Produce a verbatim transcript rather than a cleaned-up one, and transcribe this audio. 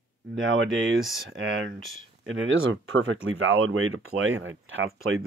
nowadays, and and it is a perfectly valid way to play, and I have played.